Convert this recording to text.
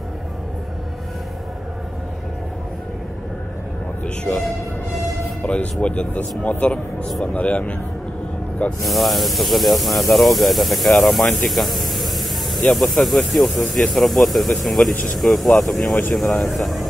Вот еще производят досмотр с фонарями. Как мне нравится железная дорога, это такая романтика. Я бы согласился здесь работать за символическую плату, мне очень нравится.